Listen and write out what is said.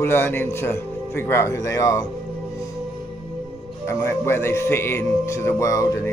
Learning to figure out who they are and where they fit into the world and